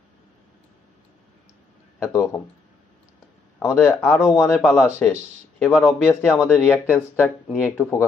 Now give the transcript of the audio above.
এত ওহম। আমাদের RO1-এর পালা শেষ। এবার অবভিয়াসলি আমাদের রিঅ্যাক্টেন্সটা নিয়ে একটু ফোকাস।